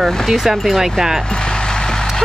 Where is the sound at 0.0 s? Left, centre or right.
Centre.